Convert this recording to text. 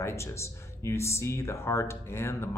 Righteous. You see the heart and the